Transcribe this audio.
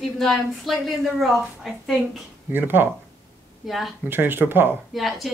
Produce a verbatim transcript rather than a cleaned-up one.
Even though I'm slightly in the rough, I think. You gonna putt? Yeah. You change to a putt? Yeah, change.